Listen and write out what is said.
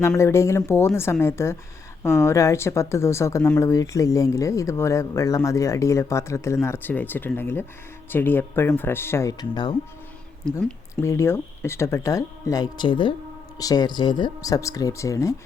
നമ്മളെവിടെയെങ്കിലും പോകുന്ന സമയത്ത് ഒരാഴ്ച 10 ദിവസമൊക്കെ നമ്മൾ വീട്ടിലില്ലെങ്കിൽ ഇതുപോലെ വെള്ളം അതിൽ അടിയിലെ പാത്രത്തിൽ നിറച്ച് വെച്ചിട്ടുണ്ടെങ്കിൽ ചെടി എപ്പോഴും ഫ്രഷായിട്ടുണ്ടാവും. അപ്പം വീഡിയോ ഇഷ്ടപ്പെട്ടാൽ ലൈക്ക് ചെയ്ത് ഷെയർ ചെയ്ത് സബ്സ്ക്രൈബ് ചെയ്യണേ.